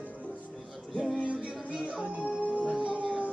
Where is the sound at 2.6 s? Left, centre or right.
Centre.